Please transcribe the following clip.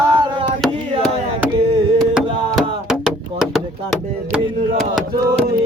রাখিয়া একেলা, কষ্টে কাটে দিন রজনী।